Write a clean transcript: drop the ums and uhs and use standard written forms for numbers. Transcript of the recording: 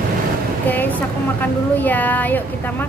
Guys, aku makan dulu ya. Yuk kita makan.